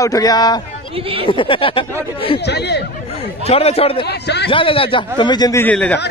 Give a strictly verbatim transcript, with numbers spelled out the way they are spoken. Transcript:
Out हो गया। छोड़ दे छोड़ दे, जा जा जा जा, तुम भी जिंदगी जी ले जा।